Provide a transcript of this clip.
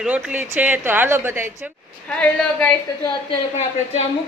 રોટલી છે. તો હાલો બધા. હેલો ગાઈસ, તો જો અત્યારે પણ આપણે ચા મૂકી.